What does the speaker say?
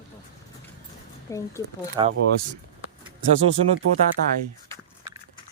Thank you po. Tapos, sa susunod po, tatay,